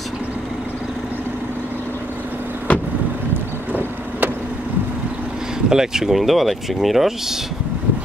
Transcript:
Electric window, electric mirrors.